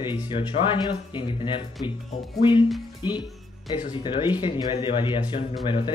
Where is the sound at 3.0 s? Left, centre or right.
Centre.